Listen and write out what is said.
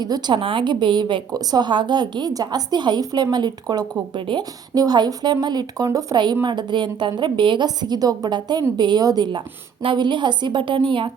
ಇದು ಚೆನ್ನಾಗಿ ಬೇಯಬೇಕು. ಸೊ ಹಾಗಾಗಿ ಜಾಸ್ತಿ ಹೈ ಫ್ಲೇಮಲ್ಲಿ ಇಟ್ಕೊಳ್ಳೋಕೆ ಹೋಗಬೇಡಿ. ನೀವು ಹೈ ಫ್ಲೇಮಲ್ಲಿ ಇಟ್ಕೊಂಡು ಫ್ರೈ ಮಾಡಿದ್ರಿ ಅಂತಂದರೆ ಬೇಗ ಸೀದೋಗ್ಬಿಡತ್ತೆ, ಇನ್ನು ಬೇಯೋದಿಲ್ಲ. ನಾವಿಲ್ಲಿ ಹಸಿ ಬಟಾಣಿ ಯಾಕೆ